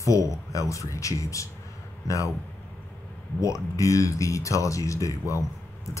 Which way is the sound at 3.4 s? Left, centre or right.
Left.